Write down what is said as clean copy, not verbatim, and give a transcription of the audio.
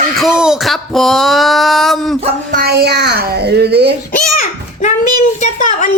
คู่ครับผม ทำไมอ่ะดูดิ เนี่ยน้ำบิมจะตอบอัน